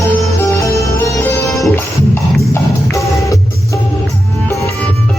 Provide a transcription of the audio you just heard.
(no speech)